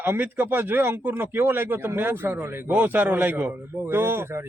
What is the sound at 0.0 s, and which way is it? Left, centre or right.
Speech, right.